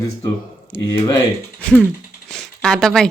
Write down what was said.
दिसतो ये बाय. आता पाय.